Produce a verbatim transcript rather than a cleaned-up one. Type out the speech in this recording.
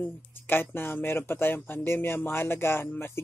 Kahit na meron pa tayong pandemya, mahalaga.